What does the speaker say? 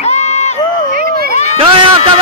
Show.